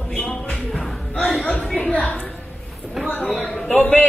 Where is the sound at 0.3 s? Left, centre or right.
Left.